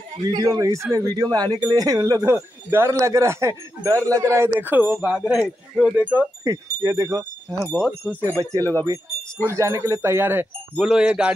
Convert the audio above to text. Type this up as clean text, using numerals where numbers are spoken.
Video में, इसमें video में आने के लिए उन लोगों को डर लग रहा है, डर लग रहा है। देखो वो भाग रहे, वो देखो, ये देखो, हाँ, बहुत खुश है बच्चे लोग, अभी स्कूल जाने के लिए तैयार है। बोलो ये गाड़ी।